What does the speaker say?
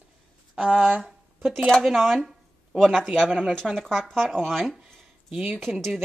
Put the oven on. Well, not the oven. I'm going to turn the crock pot on. You can do